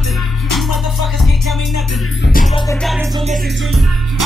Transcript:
You motherfuckers can't tell me nothing. I love the doctors will listen to you.